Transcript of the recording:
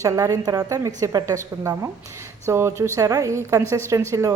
చల్లారిన తర్వాత మిక్సీ పెట్టేసుకుందాము. సో చూసారా, ఈ కన్సిస్టెన్సీలో.